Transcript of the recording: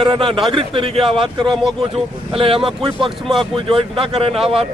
નાગરિક તરીકે આ વાત કરવા માંગુ છું. એટલે એમાં કોઈ પક્ષમાં કોઈ જોઈન્ટ ના કરે ને આ વાત.